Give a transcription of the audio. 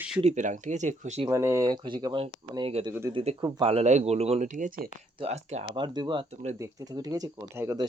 সুরি পেরাং, ঠিক আছে? খুশি মানে খুশিকে আমার মানে গতি গতি দিতে খুব ভালো লাগে, গোলুমোলু, ঠিক আছে? তো আজকে আবার দেবো, আর তোমরা দেখতে থাকো, ঠিক আছে? কোথায় কোথায়।